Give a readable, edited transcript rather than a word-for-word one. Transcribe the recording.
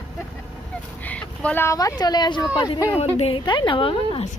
বলো আবার চলে আসবো কদিনের মধ্যে, তাই না বাবা? আসো।